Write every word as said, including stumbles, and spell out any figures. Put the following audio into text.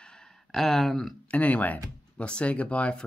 Um, and anyway, we'll say goodbye for